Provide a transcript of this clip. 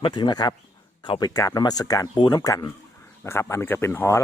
มาถึงนะครับ เข้าไปกราบนมัสการปูน้ำกันนะครับ อันนี้ก็เป็นหอ